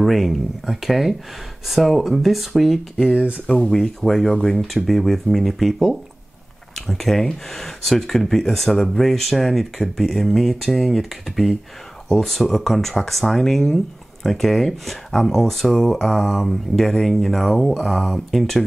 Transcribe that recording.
Ring. Okay, so this week is a week where you're going to be with many people. Okay, so it could be a celebration, it could be a meeting, it could be also a contract signing. Okay, I'm also getting, you know, interview.